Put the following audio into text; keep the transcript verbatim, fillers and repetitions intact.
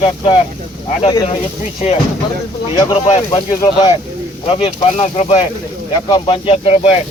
सत्तर, अठ्याहत्तर, एकवीसशे एक रुपये, पंचवीस रुपये, सव्वीस, पन्नास रुपये, एकावन्न, पंच्याहत्तर रुपये.